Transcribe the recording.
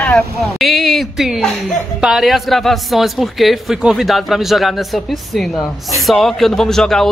Gente, parei as gravações porque fui convidado pra me jogar nessa piscina. Só que eu não vou me jogar.